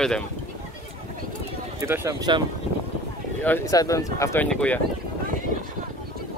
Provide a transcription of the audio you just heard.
Them. Dito, Sham, Sham. Isa doon after ni Kuya.